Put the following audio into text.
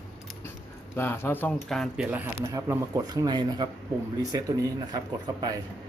ถ้าต้องการเปลี่ยนรหัสนะครับ เรามากดข้างในนะครับ ปุ่ม reset ตัวนี้นะครับ กดเข้าไป